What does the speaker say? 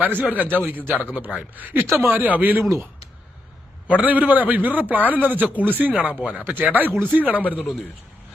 പരസ്യമായിട്ട് കഞ്ചാവ് വലിക്കുന്ന നടക്കുന്ന പ്രായം, ഇഷ്ടംമാതിരി അവൈലബിളുമാണ്. ഉടനെ ഇവർ പറയാം, അപ്പൊ ഇവരുടെ പ്ലാൻ എന്താണെന്ന് വെച്ചാൽ കുളിസിയും കാണാൻ പോകാനാ. അപ്പൊ ചേട്ടായി കുളിസിയും കാണാൻ വരുന്നുണ്ടോ എന്ന് ചോദിച്ചു.